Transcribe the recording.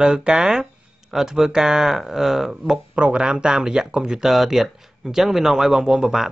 ត្រូវការធ្វើការបុក program តាមរយៈកុំព្យូទ័រទៀតអញ្ចឹងវានាំឲ្យបងប្អូនពិបាក។